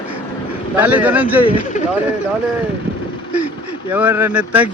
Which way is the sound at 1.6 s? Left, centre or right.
Left.